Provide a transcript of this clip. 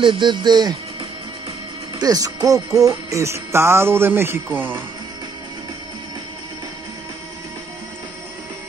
Desde Texcoco, Estado de México.